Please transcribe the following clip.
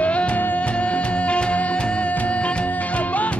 But